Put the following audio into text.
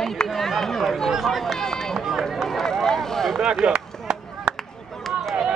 Get back up.